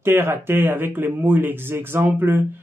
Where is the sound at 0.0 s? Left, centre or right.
Right.